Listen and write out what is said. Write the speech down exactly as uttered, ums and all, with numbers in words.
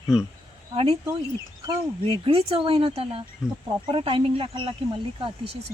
हं. आणि तो इतका वेगळी चव आहे ना त्याला, तो प्रॉपर टायमिंगला खाल्ला की मल्लिका अतिशय.